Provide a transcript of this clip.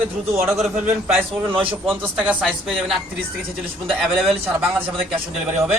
দ্রুত অর্ডার করে ফেলবেন। প্রাইস পড়বে 950 টাকা। সাইজ পেয়ে যাবেন 38 থেকে 46 পর্যন্ত অ্যাভেলেবেল। সারা বাংলাদেশে আমাদের cash on delivery হবে।